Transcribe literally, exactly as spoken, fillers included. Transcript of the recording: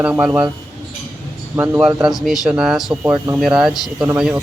Ng manual manual transmission na support ng Mirage. Ito naman yung.